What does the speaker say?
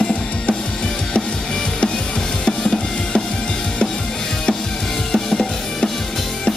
(no speech)